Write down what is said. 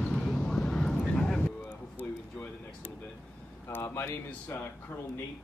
Hopefully we enjoy the next little bit. My name is Colonel Nate.